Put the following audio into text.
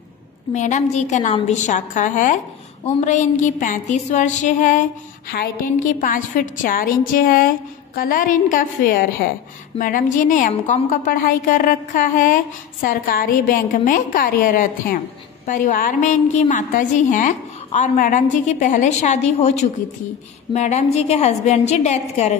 Madam जी का नाम विशाखा है। उम्र इनकी 35 वर्ष है। हाइट इनकी 5 फीट 4 इंच है। कलर इनका फेयर है। मैडम जी ने एमकॉम का पढ़ाई कर रखा है। सरकारी बैंक में कार्यरत हैं। परिवार में इनकी माता जी हैं और मैडम जी की पहले शादी हो चुकी थी। मैडम जी के हस्बैंड जी डेथ कर।